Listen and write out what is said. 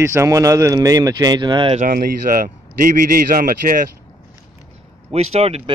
Someone other than me, my changing eyes on these DVDs on my chest. We started.